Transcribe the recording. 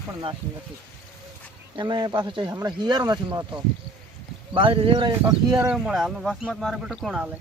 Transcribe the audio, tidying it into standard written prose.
પણ નાખી નથી. એમાં પાછો ચાહે હમણાં હિયારો નથી મળતો. બાજરી લેવરાય તો હિયારો મળે. હાલમાં વાસમાં મારે બેટો કોણ હાલે?